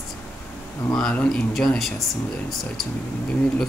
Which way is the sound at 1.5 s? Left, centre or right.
Centre.